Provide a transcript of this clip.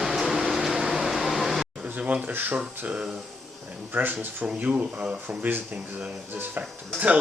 They want a short impressions from you from visiting this factory. Tell.